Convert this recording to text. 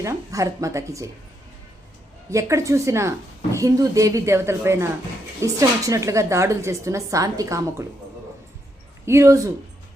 భారత్ మాతాకి జై. ఎక్కడ చూసినా హిందూ దేవీ దేవతలపైన ఇష్టం వచ్చినట్లుగా దాడులు చేస్తున్న శాంతి కామకుడు ఈరోజు.